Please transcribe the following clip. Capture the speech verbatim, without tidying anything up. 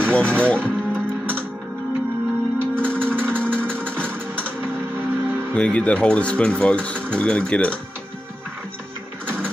One more. We're gonna get that hold of spin, folks. We're gonna get it.